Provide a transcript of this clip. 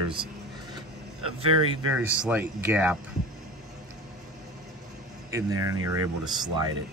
There's a very, very slight gap in there, and you're able to slide it.